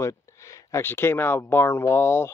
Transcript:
It actually came out of a barn wall.